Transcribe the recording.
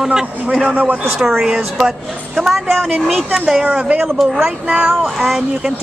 We don't know what the story is, but come on down and meet them. They are available right now, and you can